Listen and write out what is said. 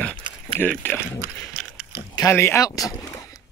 Good girl. Callie out.